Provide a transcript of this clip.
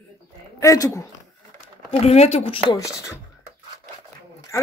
Ето го. Погледнете го чудовището.